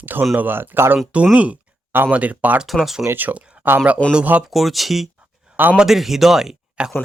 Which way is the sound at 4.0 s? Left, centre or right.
Left.